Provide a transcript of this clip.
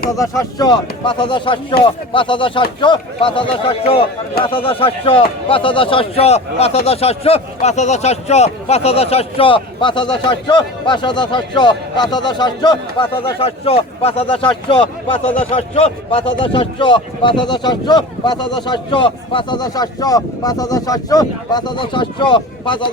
5700, 5700, 5700, 5700, 5700, 5700, 5700, 5700, 5700, 5700, 5700, 5700, 5700, 5700, 5700, 5700, 5700, 5700, 5700, 5700, 5700, 5700, 5700, 5700।